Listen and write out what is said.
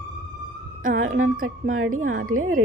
ನಾನು ಕಟ್ ಮಾಡಿ ಆಗಲೇ.